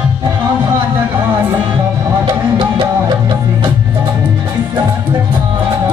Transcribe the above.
आधा लगाने का भाग्य मिला जिसे किस्मत।